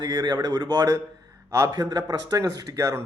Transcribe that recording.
കയറി അവിടെ ഒരുപാട് ആഭ്യന്തര പ്രശ്നങ്ങൾ സൃഷ്ടിക്കാറുണ്ട്.